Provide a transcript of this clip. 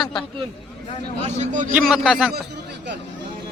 सांगता? किंमत काय सांगता?